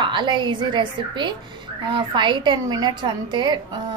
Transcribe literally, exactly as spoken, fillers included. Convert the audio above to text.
చాలా easy recipe, five ten minutes అంతే.